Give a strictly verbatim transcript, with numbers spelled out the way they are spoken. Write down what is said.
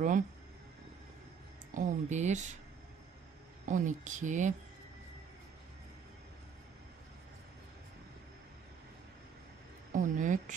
on bir, on iki, on üç.